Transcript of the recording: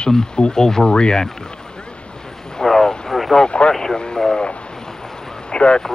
Who overreacted. Well, there's no question Jack.